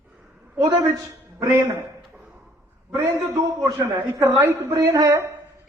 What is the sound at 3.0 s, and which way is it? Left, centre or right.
A man's voice, right.